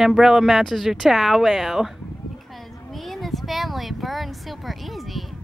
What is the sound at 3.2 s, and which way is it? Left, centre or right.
Speech, centre.